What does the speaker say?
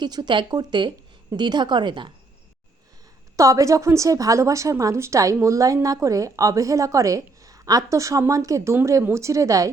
কিছু ত্যাগ করতে দ্বিধা করে না। তবে যখন সেই ভালোবাসার মানুষটাই মূল্যায়ন না করে অবহেলা করে, আত্মসম্মানকে দুমড়ে মুচড়ে দেয়।